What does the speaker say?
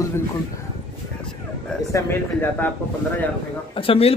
बिल्कुल। इसका मेल मिल जाता है आपको 15,000 रुपये का। अच्छा, मेल।